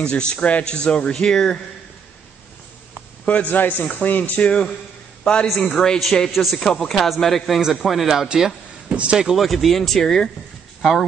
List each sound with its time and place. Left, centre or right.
0.0 s speech: left
2.9 s a man's voice: left; by 5.9 s centre
6.3 s speech: centre
6.6 s speech: centre
8.8 s speech: right
9.2 s speech: centre